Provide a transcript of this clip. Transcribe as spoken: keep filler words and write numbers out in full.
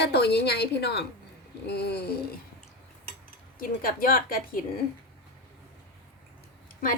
ตัวใหญ่ๆพี่น้องนี่ กินกับยอดกระถิน มา